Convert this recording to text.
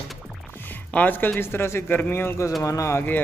आजकल जिस तरह से गर्मियों का ज़माना आ गया।